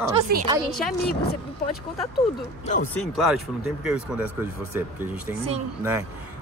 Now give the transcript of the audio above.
Tipo assim, a gente é amigo, você pode contar tudo. Não, sim, claro, tipo, não tem por que eu esconder as coisas de você, porque a gente tem, né?